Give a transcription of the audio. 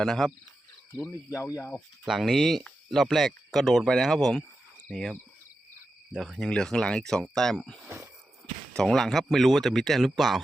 นะครับ ลุ้นอีกยาว หลังนี้รอบแรกก็โดนไปนะครับผม นี่ครับ เดี๋ยวยังเหลือข้างหลังอีกสองแต้ม สองหลังครับไม่รู้ว่าจะมีแต้มหรือเปล่า